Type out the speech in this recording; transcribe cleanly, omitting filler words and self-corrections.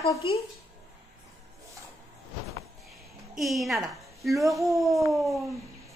Aquí. Y nada, luego.